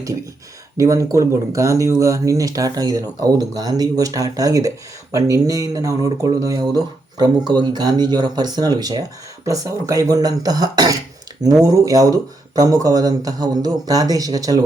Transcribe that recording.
ನೀವು ಅಂದ್ಕೊಳ್ಬೋದು, ಗಾಂಧಿ ಯುಗ ನಿನ್ನೆ ಸ್ಟಾರ್ಟ್ ಆಗಿದೆ. ಹೌದು, ಗಾಂಧಿ ಯುಗ ಸ್ಟಾರ್ಟ್ ಆಗಿದೆ. ಬಟ್ ನಿನ್ನೆಯಿಂದ ನಾವು ನೋಡಿಕೊಳ್ಳೋದು ಯಾವುದು? ಪ್ರಮುಖವಾಗಿ ಗಾಂಧೀಜಿಯವರ ಪರ್ಸನಲ್ ವಿಷಯ, ಪ್ಲಸ್ ಅವರು ಕೈಗೊಂಡಂತಹ ಮೂರು ಯಾವುದು ಪ್ರಮುಖವಾದಂತಹ ಒಂದು ಪ್ರಾದೇಶಿಕ ಚಳುವಳಿ.